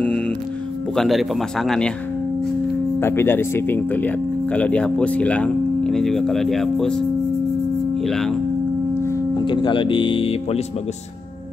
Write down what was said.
Bukan dari pemasangan ya, tapi dari shipping tuh lihat. Kalau dihapus hilang, ini juga kalau dihapus hilang. Mungkin kalau dipolis bagus.